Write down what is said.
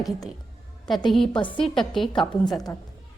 घेते, त्यातही 35% कापून जातात.